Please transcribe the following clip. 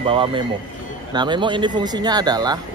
Bawa memo. Nah, memo ini fungsinya adalah